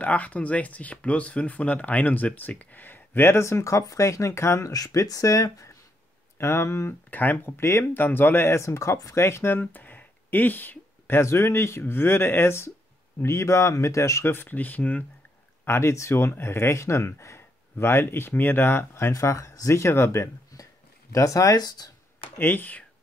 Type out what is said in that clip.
68 plus 571. Wer das im Kopf rechnen kann, spitze, kein Problem, dann soll er es im Kopf rechnen. Ich persönlich würde es lieber mit der schriftlichen Addition rechnen, weil ich mir da einfach sicherer bin. Das heißt, ich